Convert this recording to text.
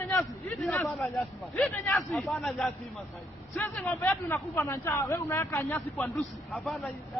Nyasi, hii ni nyasi. Hapana nyasi Masai. Hii ni nyasi. Hapana nyasi Masai. Sisi ng'ombe yetu inakufa na njaa, wewe unaweka nyasi kwa ndusi. Hapana.